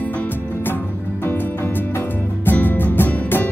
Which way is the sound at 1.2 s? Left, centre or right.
Left.